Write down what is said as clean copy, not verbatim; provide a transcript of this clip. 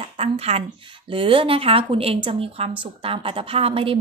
ตั้งครรภ์หรือนะคะคุณเองจะมีความสุขตามอัตภาพไม่ได้